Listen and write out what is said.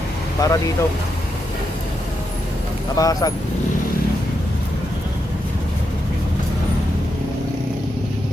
Para dito. Nabasag.